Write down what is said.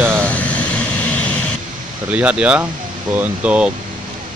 Ya, terlihat ya untuk.